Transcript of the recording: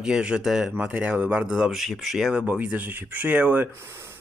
Nadzieję, że te materiały bardzo dobrze się przyjęły, bo widzę, że się przyjęły.